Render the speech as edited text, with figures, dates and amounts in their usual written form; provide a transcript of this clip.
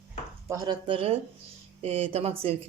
Baharatları damak zevkine.